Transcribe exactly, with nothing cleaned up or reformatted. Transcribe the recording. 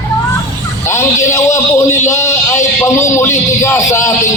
Ang ginawa po nila ay pamumulitika sa ating.